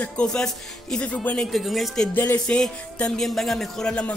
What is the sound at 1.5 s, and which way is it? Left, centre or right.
Speech, centre.